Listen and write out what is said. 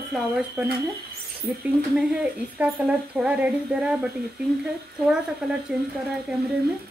Flowers बने हैं। ये पिंक में है, इसका कलर थोड़ा रेडिश दे रहा है बट ये पिंक है, थोड़ा सा कलर चेंज कर रहा है कैमरे में।